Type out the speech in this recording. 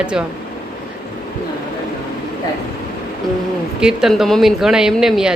વાંચવા. કીર્તન તો મમ્મીને ઘણા એમને એમ યાદ.